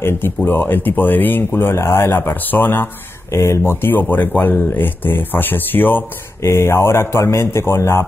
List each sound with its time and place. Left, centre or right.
0.5 s speech: left
3.3 s speech: left